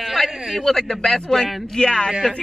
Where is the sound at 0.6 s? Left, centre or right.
Centre.